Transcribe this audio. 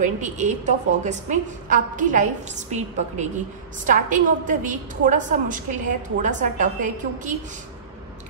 28 of अगस्त में आपकी life speed पकड़ेगी। Starting of the week थोड़ा सा मुश्किल है, थोड़ा सा टफ है, क्योंकि